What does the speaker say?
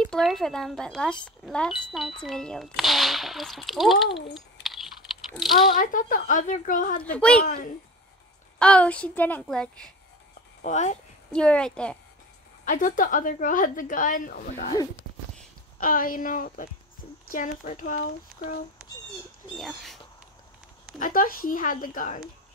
Blurry for them, but last night's video was blurry, but this one. Whoa! Oh, I thought the other girl had the gun. Oh, she didn't glitch. What? You were right there. I thought the other girl had the gun. Oh my god. You know, like Jennifer 12 girl. Yeah. I thought she had the gun.